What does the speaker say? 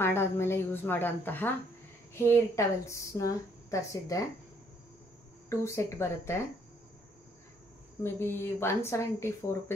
ಮಾಡಾದಮೇಲೆ use ಮಾಡೋಂತಹ hair ಟವೆಲ್ಸ್ನ ತರಿಸಿದ್ದೆ. 2 set ಬರುತ್ತೆ. May be 174 rupees.